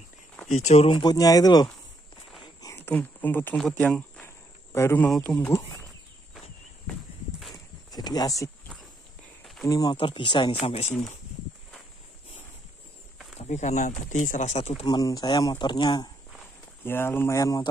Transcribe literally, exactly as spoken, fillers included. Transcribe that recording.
Hijau rumputnya itu loh. Itu rumput-rumput yang baru mau tumbuh. Jadi asik. Ini motor bisa ini sampai sini. Tapi karena tadi salah satu teman saya motornya ya lumayan motor.